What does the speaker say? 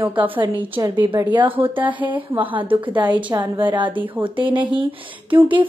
का फर्नीचर भी बढ़िया होता है। वहाँ दुखदाई जानवर आदि होते नहीं, क्योंकि।